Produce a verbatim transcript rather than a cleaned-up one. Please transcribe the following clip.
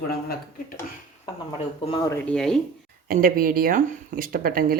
ഗുണങ്ങളൊക്കെ കിട്ടും. അപ്പം നമ്മുടെ ഉപ്പുമാവ് റെഡിയായി. എന്റെ വീഡിയോ ഇഷ്ടപ്പെട്ടെങ്കിൽ.